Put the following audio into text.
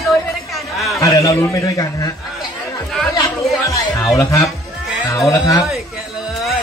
เดี๋ยวเราลุ้นไปด้วยกันฮะ เอาละครับ เอาละครับ แกะเลย